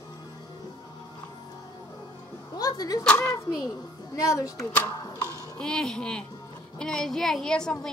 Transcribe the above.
What? They just asked me. Now they're stupid. Anyways, yeah, he has something.